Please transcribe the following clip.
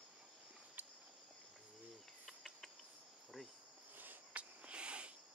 Ori.